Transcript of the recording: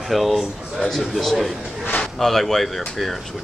Held as of this date. They waive their appearance, which.